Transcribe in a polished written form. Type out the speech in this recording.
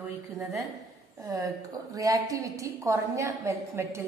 ഉപയോഗിക്കുന്നത് റിയാക്ടിവിറ്റി കുറഞ്ഞ മെറ്റൽ.